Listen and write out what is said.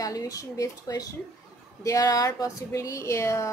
Evaluation based question. There are possibly